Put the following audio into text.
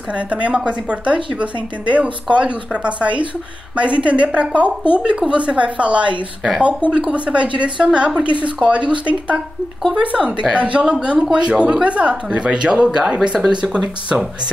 Né? Também é uma coisa importante de você entender os códigos para passar isso, mas entender para qual público você vai falar isso, para qual público você vai direcionar, porque esses códigos têm que estar conversando, tem que estar dialogando com esse público exato, né? Ele vai dialogar e vai estabelecer conexão.